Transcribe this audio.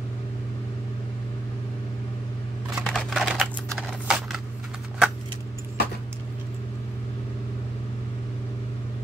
(no speech)